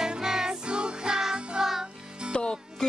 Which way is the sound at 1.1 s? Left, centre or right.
Centre.